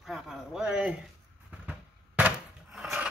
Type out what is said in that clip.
Crap out of the way.